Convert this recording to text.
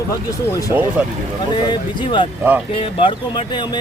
ભાગ્ય શું હોઈ શકે? બહુ સારી છે, બહુ સારી. અને બીજી વાત કે બાળકો માટે અમે.